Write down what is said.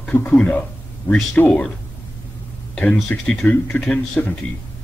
Kukuna, restored, 1062 to 1070.